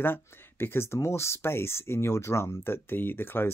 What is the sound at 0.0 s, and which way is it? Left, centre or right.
Speech, left.